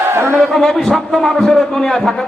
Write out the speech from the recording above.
কারণ এরকম অভিশপ্ত মানুষের দুনিয়ায় থাকা।